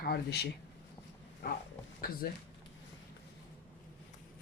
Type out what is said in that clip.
Kardeşi. Kızı.